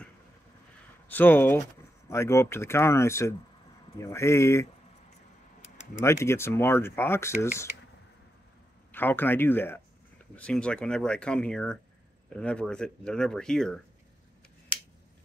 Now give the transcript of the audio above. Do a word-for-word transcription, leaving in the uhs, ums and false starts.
So I go up to the counter and I said, you know, hey, I'd like to get some large boxes. How can I do that? It seems like whenever I come here, they're never they're never here.